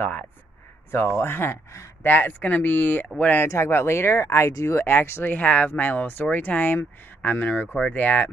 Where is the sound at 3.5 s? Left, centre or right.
Left.